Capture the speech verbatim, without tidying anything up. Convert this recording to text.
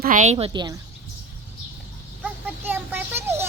ไผพอเตียงน่ะ ไปเตรียมไปไปเดี